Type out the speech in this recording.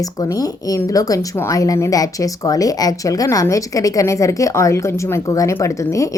వేసుకొని ఇందులో కొంచెం ఆయిల్ అనేది యాడ్ చేసుకోవాలి. యాక్చువల్గా నాన్ వెజ్ కర్రీకి అనేసరికి ఆయిల్ కొంచెం ఎక్కువగానే పడుతుంది.